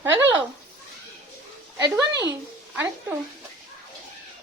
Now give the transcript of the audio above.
হয়ে গেল? একটুখানি, আরেকটু।